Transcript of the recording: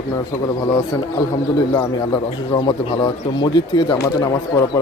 আপনারা সকলে ভালো আছেন। আলহামদুলিল্লাহ, আমি আল্লাহর অশেষ রহমতে ভালো আছি। তো মসজিদ থেকে জামাতে নামাজ পড়ার পর।